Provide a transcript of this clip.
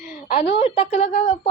अनु टकलं का?